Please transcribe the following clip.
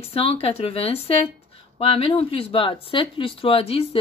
187، واعملهم plus بعض، 7 plus 3 10.